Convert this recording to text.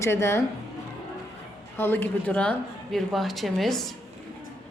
Bahçeden halı gibi duran bir bahçemiz.